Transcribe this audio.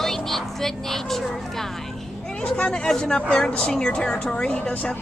Really neat, good-natured guy. And he's kind of edging up there into senior territory. He does have